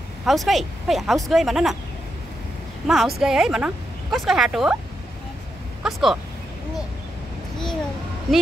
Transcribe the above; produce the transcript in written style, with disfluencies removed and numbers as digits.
House खै खै house गएँ भन न। म हाउस गएँ है भन। कसको ह्याट हो? कसको?